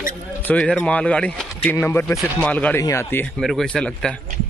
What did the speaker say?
तो इधर मालगाड़ी 3 नंबर पे सिर्फ मालगाड़ी ही आती है, मेरे को ऐसा लगता है।